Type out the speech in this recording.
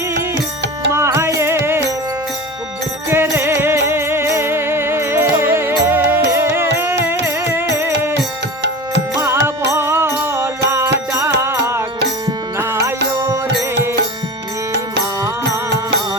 মায়ের বুকে রে। মা বলা ডাক নাই রে।